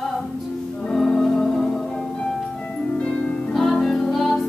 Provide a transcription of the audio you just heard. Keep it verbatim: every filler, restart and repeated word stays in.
To know. Other loves.